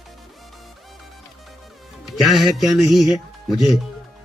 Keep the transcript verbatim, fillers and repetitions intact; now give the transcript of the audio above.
क्या है क्या नहीं है मुझे।